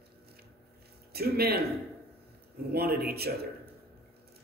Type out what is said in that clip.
Two men who wanted each other.